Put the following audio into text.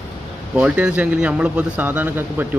Quality എന്ന് വെച്ചെങ്കിൽ നമ്മളെ പോലത്തെ സാധാരണക്കാർക്ക് പറ്റൂല.